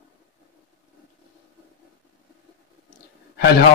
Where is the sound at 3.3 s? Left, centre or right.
Left.